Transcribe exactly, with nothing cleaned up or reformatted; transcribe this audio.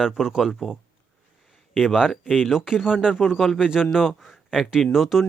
প্রকল্প। এবার এই লক্ষ্মীর ভাণ্ডার প্রকল্পের জন্য একটি নতুন।